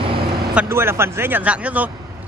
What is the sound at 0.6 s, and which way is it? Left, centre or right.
Speech, centre.